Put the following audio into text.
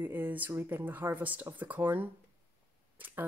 Is reaping the harvest of the corn.